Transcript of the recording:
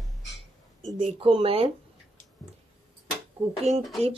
देखो, मैं cooking tips.